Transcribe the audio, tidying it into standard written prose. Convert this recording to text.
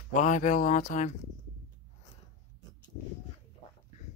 Why been a long time?